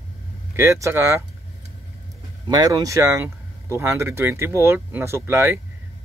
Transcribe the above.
Okay, at saka mayroon siyang 220 volt na supply.